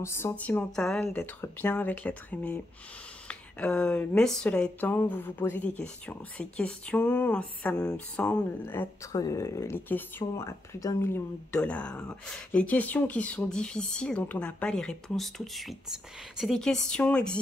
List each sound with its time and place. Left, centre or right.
0.0 s speech: centre